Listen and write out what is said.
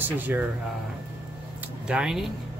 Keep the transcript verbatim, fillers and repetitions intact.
This is your uh, dining.